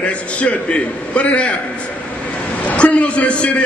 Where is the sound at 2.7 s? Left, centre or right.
Left.